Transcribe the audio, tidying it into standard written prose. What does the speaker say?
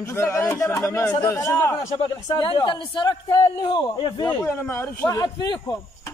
سرقتش المكنه عشان باقي الحساب. يا انت اللي سرقتها اللي هو. يا هي فين؟ ابويا أنا ما أعرفش. واحد فيكم.